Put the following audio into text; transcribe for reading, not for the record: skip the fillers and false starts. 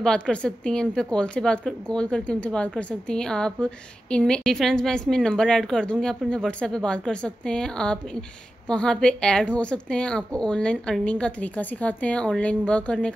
बात कर सकती हैं, उन पर कॉल करके उनसे बात कर सकती हैं आप। इनमें जी फ्रेंड्स, मैं इसमें नंबर ऐड कर दूँगी, आप उनसे व्हाट्सएप पे बात कर सकते हैं, आप वहाँ पे ऐड हो सकते हैं। आपको ऑनलाइन अर्निंग का तरीका सिखाते हैं, ऑनलाइन वर्क करने।